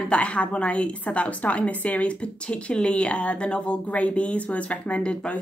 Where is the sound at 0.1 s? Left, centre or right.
Left.